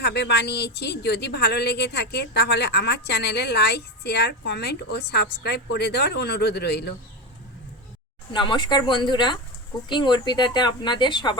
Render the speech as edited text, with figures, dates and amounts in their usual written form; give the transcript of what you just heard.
ভাবে বানিয়েছি। যদি ভালো লেগে থাকে তাহলে আমার চ্যানেলে like, share, comment ও সাবস্ক্রাইব করে দেওয়ার অনুরোধ রইল। নমস্কার বন্ধুরা, কুকিং অর্পিতাতে আপনাদের সবাই।